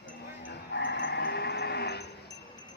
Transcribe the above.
(no speech)